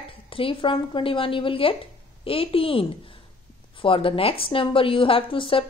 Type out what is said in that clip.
3 from 21, you will get 18. For the next number you have to